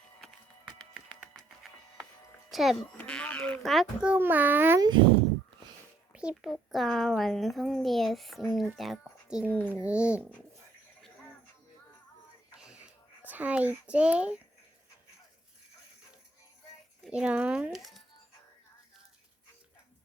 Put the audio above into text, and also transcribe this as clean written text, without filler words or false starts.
자, 깔끔한 피부가 완성되었습니다, 고객님. 자, 이제 이런.